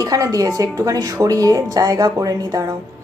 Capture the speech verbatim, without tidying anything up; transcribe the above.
এখানে দিয়েছে, একটুখানি সরিয়ে জায়গা করে নি, দাঁড়াও।